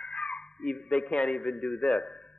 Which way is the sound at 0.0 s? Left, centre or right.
Left.